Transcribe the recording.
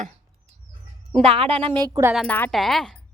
இந்த ஆடானா மேய்க்கக்கூடாது அந்த ஆட்டை.